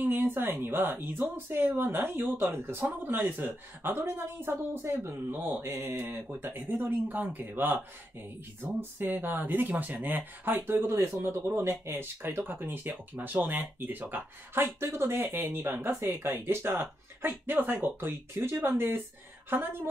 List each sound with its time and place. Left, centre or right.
0.0 s speech: right